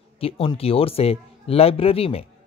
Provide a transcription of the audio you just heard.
कि उनकी ओर से लाइब्रेरी में।